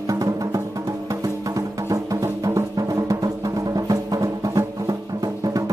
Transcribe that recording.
(no speech)